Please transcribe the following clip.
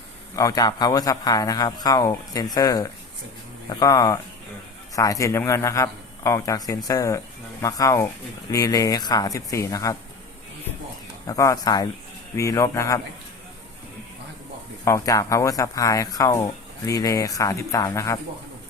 ออกจาก power supply นะครับ เข้าเซนเซอร์ แล้วก็สายสีน้ำเงินนะครับ ออกจากเซนเซอร์มาเข้ารีเลย์ขา 14 นะครับ แล้วก็สาย V ลบนะครับ ออกจาก power supply เข้ารีเลย์ขา 13 นะครับ